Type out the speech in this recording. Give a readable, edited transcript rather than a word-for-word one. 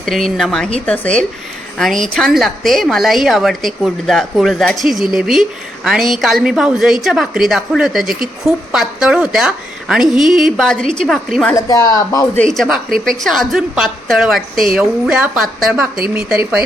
मैत्रिणींना माहीत असेल आणि छान लागते, मलाही आवडते कुळदाची जिलेबी. आणि काल मी भाऊजईच्या भाकरी दाखवल्या होत्या, जे की खूप पातळ होत्या आणि ही बाजरीची भाकरी मला त्या भाऊजईच्या भाकरीपेक्षा अजून पातळ वाटते. एवढ्या पातळ भाकरी मी तरी.